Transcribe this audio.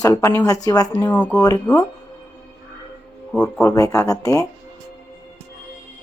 ಸ್ವಲ್ಪ ನೀವು ಹಸಿ ವಾಸನೆ ಹೋಗೋವರೆಗೂ ಹುರ್ಕೊಳ್ಬೇಕಾಗತ್ತೆ.